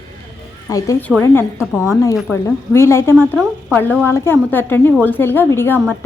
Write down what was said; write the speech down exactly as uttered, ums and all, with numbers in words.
అయితే చూడండి ఎంత బాగున్నాయో పళ్ళు. వీళ్ళైతే మాత్రం పళ్ళు వాళ్ళకే అమ్ముతారటండి, హోల్సేల్గా, విడిగా అమ్మట.